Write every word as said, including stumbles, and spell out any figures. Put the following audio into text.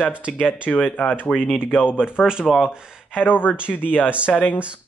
Steps to get to it, uh, to where you need to go. But first of all, head over to the uh, settings.